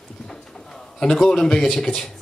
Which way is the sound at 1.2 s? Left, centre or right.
Centre.